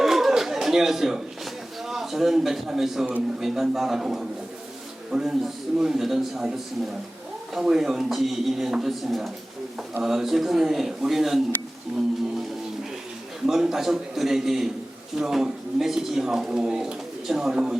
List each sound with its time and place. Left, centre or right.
0.0 s a sound: centre
1.9 s a man's voice: centre
7.5 s a man's voice: centre
13.5 s a man's voice: centre